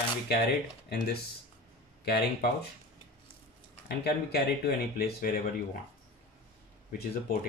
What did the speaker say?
Can be carried in this carrying pouch and can be carried to any place wherever you want, which is a portable.